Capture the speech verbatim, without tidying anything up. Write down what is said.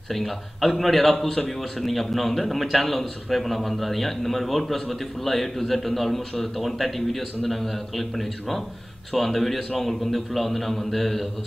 சரிங்களா? அதுக்கு முன்னாடி யாராவது புதுசாக வியூவர்ஸ் இருந்தீங்க அப்படின்னா வந்து நம்ம சேனலை வந்து சப்ஸ்கிரைப் பண்ண மறந்துடாதீங்க. இந்த மாதிரி வேர்ட் ப்ரெஸ் பற்றி ஃபுல்லாக A to Z வந்து ஆல்மோஸ்ட் ஒரு one thirty videos வந்து நாங்கள் கலெக்ட் பண்ணி வச்சிருக்கோம். ஸோ அந்த வீடியோஸ்லாம் உங்களுக்கு வந்து ஃபுல்லாக வந்து நாங்கள் வந்து